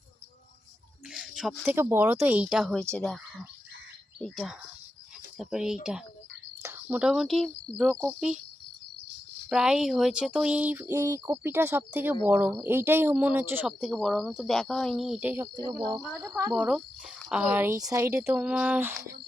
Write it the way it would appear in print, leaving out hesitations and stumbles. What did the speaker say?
সব থেকে বড় তো এইটা হয়েছে, দেখো এইটা, তারপরে এইটা। মোটামুটি ব্রোকপি প্রায় হয়েছে। তো এই এই কপিটা সব থেকে বড়, এইটাই মনে হচ্ছে সব থেকে বড়, আমার তো দেখা হয়নি, এইটাই সব থেকে বড়। আর এই সাইডে তোমার।